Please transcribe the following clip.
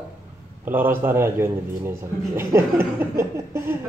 Peloros tanah aja jadi ini.